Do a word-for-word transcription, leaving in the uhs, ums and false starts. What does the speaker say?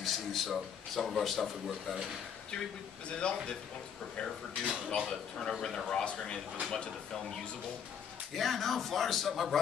C, so some of our stuff would work better. Jimmy, was it at all difficult to prepare for Duke with all the turnover in their roster? I mean, was much of the film usable? Yeah, no, Florida stuff. My brother.